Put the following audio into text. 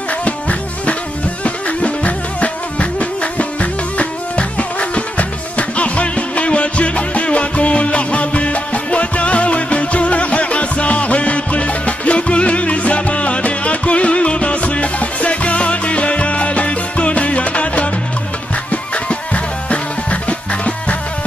أحن وجن وأقول حبيب وداوي بجرحي عساه يطيب، يقول لي زماني أقول له نصيب، سقاني ليالي الدنيا ندم.